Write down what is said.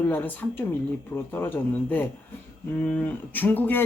날은 3.12% 떨어졌는데 중국의